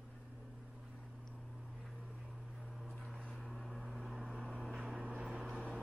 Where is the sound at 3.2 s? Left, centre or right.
Centre.